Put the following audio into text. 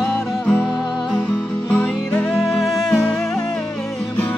रहा। माई रे।